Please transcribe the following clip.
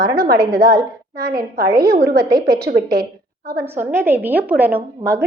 மரணம் அடைந்ததால் நான் என் பழைய உருவத்தை பெற்றுவிட்டேன். அவன் சொன்னதை வியப்புடனும்.